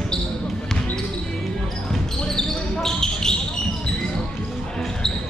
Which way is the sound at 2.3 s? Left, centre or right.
Centre.